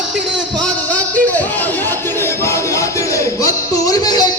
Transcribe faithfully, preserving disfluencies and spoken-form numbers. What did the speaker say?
பாதுகாத்திடு, பாதுகாத்திடு, பாதுகாத்திடு. வக்பு உரிமைகளை.